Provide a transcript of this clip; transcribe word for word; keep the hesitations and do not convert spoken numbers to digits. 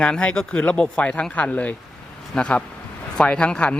งานให้ก็คือระบบไฟทั้งคันเลย นะครับ ไฟทั้งคัน